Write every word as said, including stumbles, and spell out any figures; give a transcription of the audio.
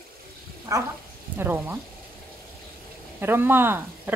Рома. Рома. Рома.